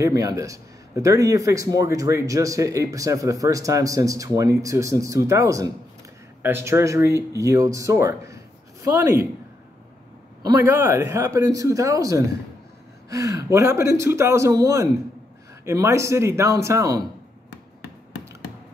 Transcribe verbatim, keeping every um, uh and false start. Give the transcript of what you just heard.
Hear me on this. The thirty-year fixed mortgage rate just hit eight percent for the first time since twenty since two thousand, as Treasury yields soar. Funny. Oh my God, it happened in two thousand. What happened in two thousand one? In my city, downtown.